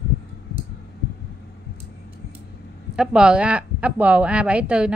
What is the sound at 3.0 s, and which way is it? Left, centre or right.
A woman's voice, centre.